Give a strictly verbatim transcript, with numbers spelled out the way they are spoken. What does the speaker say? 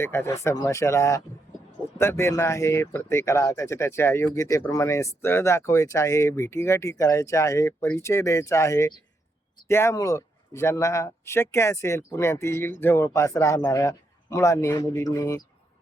प्रत्येकाच्या समस्याला उत्तर देणं आहे, प्रत्येकाला त्याच्या त्याच्या योग्यतेप्रमाणे स्थळ दाखवायचं आहे, भेटीगाठी करायच्या आहे, परिचय द्यायचा आहे. त्यामुळं ज्यांना शक्य असेल, पुण्यातील जवळपास राहणाऱ्या मुलांनी, मुलींनी.